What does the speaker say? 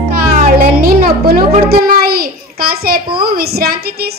కాళ్ళన్నీ నొప్పులు పుడుతున్నాయి, కాసేపు విశ్రాంతి.